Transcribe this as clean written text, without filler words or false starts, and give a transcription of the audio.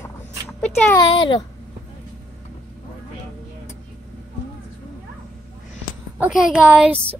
But Dad. Okay, guys.